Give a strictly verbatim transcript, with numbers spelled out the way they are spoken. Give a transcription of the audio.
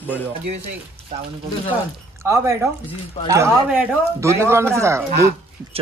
बढ़िया। से सावन को आओ बैठो, आओ बैठो। दूध निकलवाने सिखाया दूध।